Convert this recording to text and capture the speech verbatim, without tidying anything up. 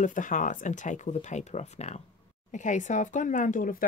Of the hearts and take all the paper off now. Okay, so I've gone round all of